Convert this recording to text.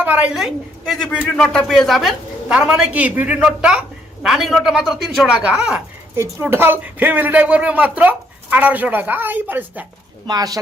বাড়াইলেই এই যে বিউটির নটটা পেয়ে যাবেন। তার মানে কি, বিউটির নটটা, রানিং নটটা মাত্র 300 টাকা। হ্যাঁ, এই টোটাল ফ্যামিলিটাই পড়বে মাত্র 1800 টাকা। এই পারিস না, মাশাআল্লাহ।